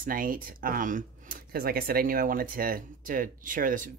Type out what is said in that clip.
Night, because like I said, I knew I wanted to share this.